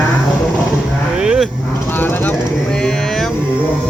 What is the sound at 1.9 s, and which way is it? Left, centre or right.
Vehicle, left.